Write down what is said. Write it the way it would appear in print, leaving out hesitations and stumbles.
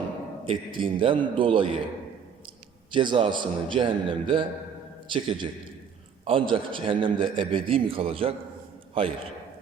Ettiğinden dolayı cezasını cehennemde çekecek. Ancak cehennemde ebedi mi kalacak? Hayır.